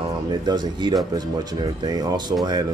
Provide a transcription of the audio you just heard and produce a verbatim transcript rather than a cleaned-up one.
Um, it doesn't heat up as much and everything. Also, I had